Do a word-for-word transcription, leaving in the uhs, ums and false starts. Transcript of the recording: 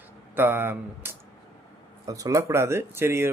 த அது சொல்லக்கூடாது, சரி.